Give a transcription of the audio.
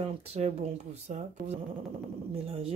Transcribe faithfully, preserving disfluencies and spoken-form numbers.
Très bon pour ça. Vous mélangez.